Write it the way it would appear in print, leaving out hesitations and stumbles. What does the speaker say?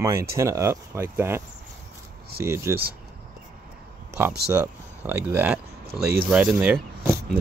My antenna up like that. See, it just pops up like that, lays right in there. And the